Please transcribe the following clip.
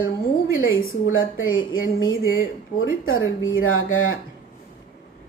மூவிலை சூலத்தை என் மீது பொறித்தருள்வீராக.